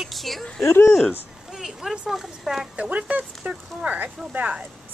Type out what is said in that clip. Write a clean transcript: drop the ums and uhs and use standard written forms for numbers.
Cute? It is. Wait, what if someone comes back though? What if that's their car? I feel bad.